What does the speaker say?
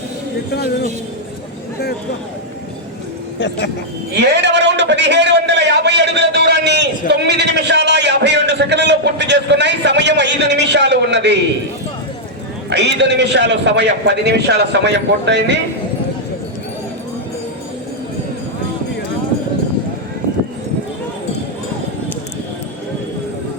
ఏడవ రౌండ్ 1750 అడుగుల దూరాన్ని 9 నిమిషాల 52 సెకండ్లలో పూర్తి చేసుకున్నాయి. సమయం 5 నిమిషాలు ఉన్నది. 5 నిమిషాలు సమయం, 10 నిమిషాల సమయం పూర్తయింది.